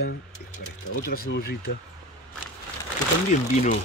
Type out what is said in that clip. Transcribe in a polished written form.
Es para esta otra cebollita, que también vino.